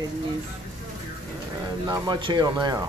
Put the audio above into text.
Goodness. Not much hail now.